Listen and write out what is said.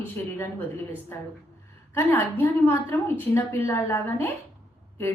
ఈ శరీరాన్ని వదిలివేస్తాడు. కానీ అజ్ఞాని మాత్రం ఈ చిన్న పిల్లలాగానే.